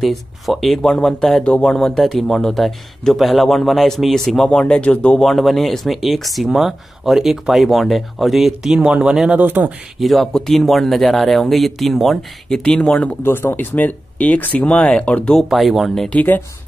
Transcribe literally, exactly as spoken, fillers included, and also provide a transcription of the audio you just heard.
एक बॉन्ड बनता है, दो बॉन्ड बनता है, तीन बॉन्ड होता है। जो पहला बॉन्ड बना है इसमें ये सिग्मा बॉन्ड है, जो दो बॉन्ड बने हैं इसमें एक सिग्मा और एक पाई बॉन्ड है, और जो ये तीन बॉन्ड बने हैं ना दोस्तों, ये जो आपको तीन बॉन्ड नजर आ रहे होंगे, ये तीन बॉन्ड, ये तीन बॉन्ड दोस्तों इसमें एक सिग्मा है और दो पाई बॉन्ड है, ठीक है।